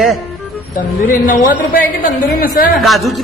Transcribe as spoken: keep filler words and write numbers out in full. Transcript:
तंदुरी नव्वद रुपये आहे की तंदुरी मिसळ. काजूची.